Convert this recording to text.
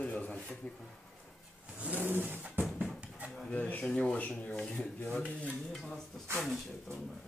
Серьезная техника. Я еще не очень ее умею делать. Не, Денис у нас скромничает, он.